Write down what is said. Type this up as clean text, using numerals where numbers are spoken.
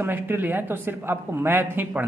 Chemistry लिया है तो सिर्फ आपको मैथ ही पढ़ना।